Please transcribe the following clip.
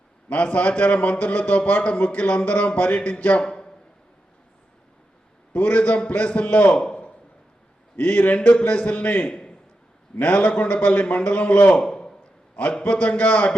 నా సహచర మంత్రులతో పాటు ముఖ్యులందరం పర్యటించాం. టూరిజం ప్లేసుల్లో ఈ రెండు ప్లేసుల్ని నేలకొండపల్లి మండలంలో అద్భుతంగా.